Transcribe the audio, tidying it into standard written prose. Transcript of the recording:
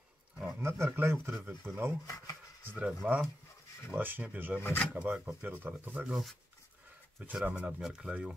O, nadmiar kleju, który wypłynął z drewna, właśnie bierzemy kawałek papieru toaletowego, wycieramy nadmiar kleju.